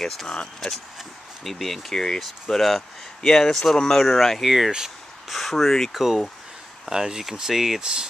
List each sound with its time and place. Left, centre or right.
0.6 s speech: centre
4.6 s speech: centre
5.3 s speech: centre
6.9 s speech: centre